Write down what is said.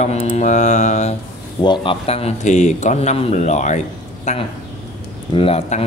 Trong World of Tanks thì có 5 loại tăng là tăng.